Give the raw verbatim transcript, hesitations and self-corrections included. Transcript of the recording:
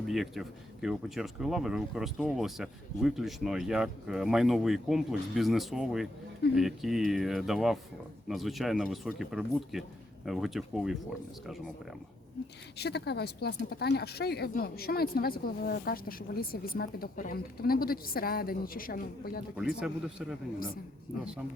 Об'єктів Києво-Печерської лаври використовувалися виключно як е, майновий комплекс, бізнесовий, який давав надзвичайно високі прибутки в готівковій формі, скажімо прямо. Ще таке ось власне питання. А що, ну, що мається на увазі, коли ви кажете, що поліція візьме під охорону? Тобто вони будуть всередині чи що? Ну, бо я до кінця- Поліція буде всередині, да. Все. Да, саме.